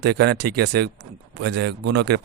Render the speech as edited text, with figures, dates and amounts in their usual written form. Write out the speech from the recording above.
তো এখানে ঠিক আছে, যে গুণকের।